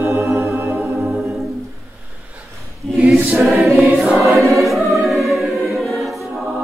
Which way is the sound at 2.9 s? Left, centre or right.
Centre.